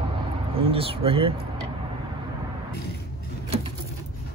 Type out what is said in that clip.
Let me just right here.